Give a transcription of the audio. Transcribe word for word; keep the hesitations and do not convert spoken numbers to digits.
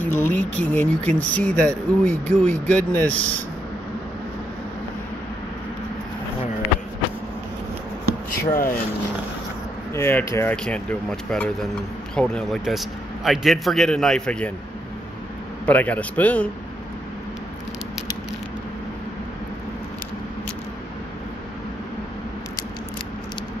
Leaking, and you can see that ooey gooey goodness. All right. Try and... Yeah, okay, I can't do it much better than holding it like this. I did forget a knife again, but I got a spoon.